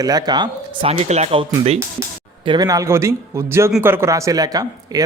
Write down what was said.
లేఖ సాంఘిక లేఖ అవుతుంది. 24వది ఉద్యోగం కొరకు రాసే లేఖ ఏ